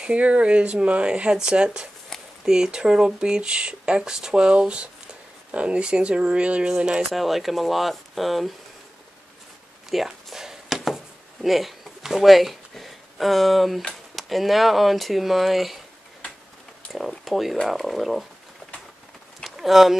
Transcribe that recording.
Here is my headset, the Turtle Beach X12s. These things are really, really nice. I like them a lot. Yeah. Nah, away. And now on to my, I'll pull you out a little.